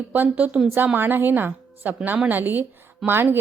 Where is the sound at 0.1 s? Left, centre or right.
Right.